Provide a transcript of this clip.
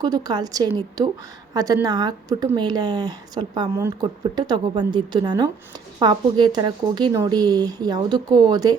ಕಾಲು chain ಇತ್ತು, ಅದನ್ನು ಹಾಕ್ಬಿಟ್ಟು ಮೇಲೆ ಸ್ವಲ್ಪ ಅಮೌಂಟ್ ಕೊಟ್ಬಿಟ್ಟು ತೊಗೊಬಂದಿದ್ದು ನಾನು. ಪಾಪುಗೆ ತರಕ್ಕೆ ಹೋಗಿ ನೋಡಿ ಯಾವುದಕ್ಕೋ ಹೋದೆ.